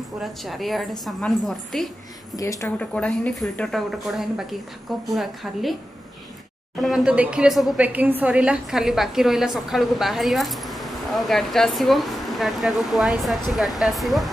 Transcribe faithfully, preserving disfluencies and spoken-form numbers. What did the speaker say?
ପୁରା ଚାରିଆଡ଼େ ସାମାନ ଭର୍ତ୍ତି। ଗ୍ୟାସଟା ଗୋଟେ କଢ଼ା ହେଇନି, ଫିଲ୍ଟରଟା ଗୋଟେ କଢ଼ା ହେଇନି, ବାକି ଥାକ ପୁରା ଖାଲି। ଆପଣମାନେ ତ ଦେଖିଲେ, ସବୁ ପ୍ୟାକିଂ ସରିଲା, ଖାଲି ବାକି ରହିଲା ସକାଳୁକୁ ବାହାରିବା। ଆଉ ଗାଡ଼ିଟା ଆସିବ, ଗାଡ଼ିଟାକୁ କୁହା ହେଇସାରିଛି, ଗାଡ଼ିଟା ଆସିବ।